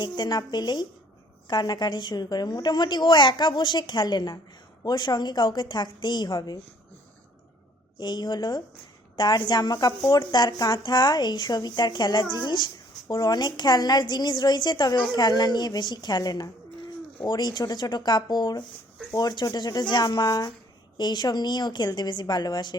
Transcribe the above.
দেখতে না পেলেই কান্নাকাটি শুরু করে। মোটামুটি ও একা বসে খেলে না, ওর সঙ্গে কাউকে থাকতেই হবে। এই হলো তার জামা কাপড়, তার কাঁথা, এইসবই তার খেলার জিনিস। ওর অনেক খেলনার জিনিস রয়েছে, তবে ও খেলনা নিয়ে বেশি খেলে না। ওর এই ছোটো ছোটো কাপড়, ওর ছোটো ছোটো জামা, এইসব নিয়ে ও খেলতে বেশি ভালোবাসে।